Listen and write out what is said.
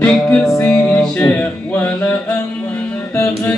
Dikkal Serigne Cheikh wala anta.